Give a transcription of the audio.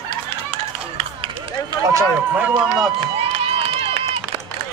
A csajok megvannak.